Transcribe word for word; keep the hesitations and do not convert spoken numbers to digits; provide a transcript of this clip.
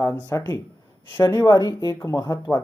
साठी शनिवारी एक महत्त्वाची.